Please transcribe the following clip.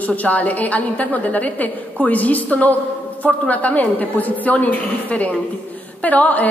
Sociale e all'interno della rete coesistono fortunatamente posizioni differenti. Però